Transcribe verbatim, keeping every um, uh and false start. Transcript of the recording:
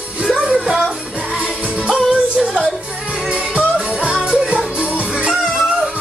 Down you go. Oh, she's like, oh, she's like, ah.